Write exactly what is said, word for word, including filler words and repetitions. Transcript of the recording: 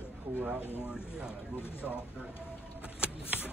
Pull out one, kind of a little bit softer.